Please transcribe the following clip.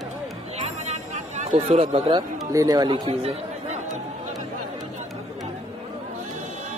खूबसूरत बकरा, लेने वाली चीज़ है।